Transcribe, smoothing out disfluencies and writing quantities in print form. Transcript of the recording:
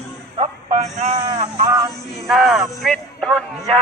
Rabbana atina fid dunya.